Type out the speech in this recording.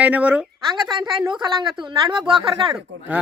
ఆయన ఎవరు? అంగత అంటే ఆయన నూకలంగతు నడుమ బోకర్గాడు.